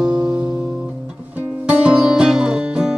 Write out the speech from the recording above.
(no speech)